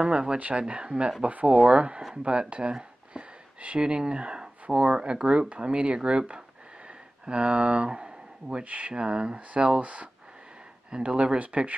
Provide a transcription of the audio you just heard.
Of which I'd met before, but shooting for a group, a media group, which sells and delivers pictures.